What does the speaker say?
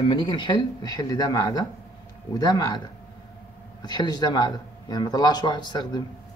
لما نيجي نحل، نحل ده مع ده وده مع ده، ما تحلش ده مع ده، يعني ما طلعش واحد تستخدم.